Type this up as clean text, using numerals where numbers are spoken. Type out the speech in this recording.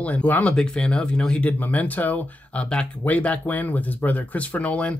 Who I'm a big fan of. You know, he did Memento way back when with his brother Christopher Nolan.